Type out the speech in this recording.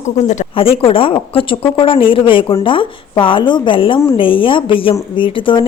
మొక్కుకుందట. అది కూడా ఒక్క చుక్క కూడా నీరు వేయకుండా పాలు, బెల్లం, నెయ్యి, బియ్యం వీటితోనే.